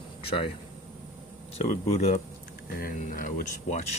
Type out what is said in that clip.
Try. So we boot it up and we'll just watch.